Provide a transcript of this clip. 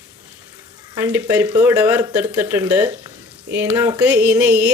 അണ്ടിപ്പരിപ്പ് ഇവിടെ വറുത്തെടുത്തിട്ടുണ്ട്. ഇനി നമുക്ക് ഈ നെയ്യ്